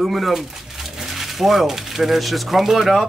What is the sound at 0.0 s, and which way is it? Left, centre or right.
Speech, centre.